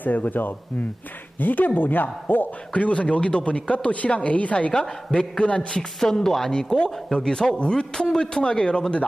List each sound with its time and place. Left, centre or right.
0.0 s speech: left
2.7 s speech: left
5.8 s a man's voice: centre